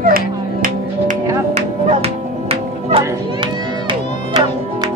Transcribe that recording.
Yep.